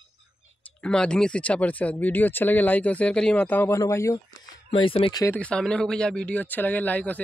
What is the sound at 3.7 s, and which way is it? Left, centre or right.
Speech, left.